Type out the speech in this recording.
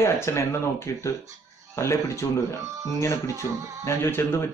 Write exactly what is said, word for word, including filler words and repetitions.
അച്ഛൻ എന്നെ നോക്കിയിട്ട് പല്ലെ പിടിച്ചുകൊണ്ട് വരികയാണ്, ഇങ്ങനെ പിടിച്ചുകൊണ്ട്. ഞാൻ ചോദിച്ചു, എന്ത് പറ്റി?